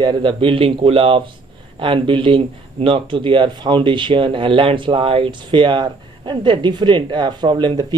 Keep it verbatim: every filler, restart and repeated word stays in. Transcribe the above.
There is a building collapse and building knocked to their foundation and landslides, fire, and the different uh, problem the.